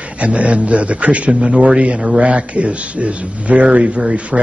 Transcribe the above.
And the Christian minority in Iraq is very, very fragile.